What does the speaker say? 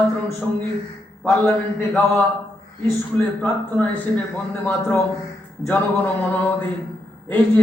মাতরম সঙ্গীত পার্লামেন্টে গাওয়া, স্কুলে প্রার্থনা হিসেবে বন্দে মাতরম, জনগণ মন অধি, এই যে।